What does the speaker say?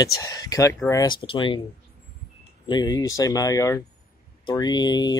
It's cut grass between, maybe you say my yard, 3